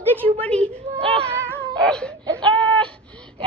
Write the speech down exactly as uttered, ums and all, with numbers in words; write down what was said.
Get you, buddy. Ah, ah, ah.